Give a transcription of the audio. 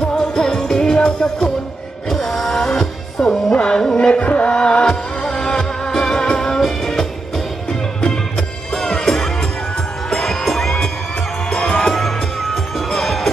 ทองแผ่นเดียวกับคุณครับสมหวังนะครับ